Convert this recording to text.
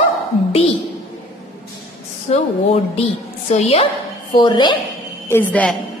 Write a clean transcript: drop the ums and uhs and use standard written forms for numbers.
D. So O D. So here 4 ray is there.